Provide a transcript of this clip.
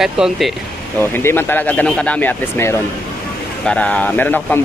Kahit konti. So, hindi man talaga ganun kadami, at least meron. Para meron ako pang.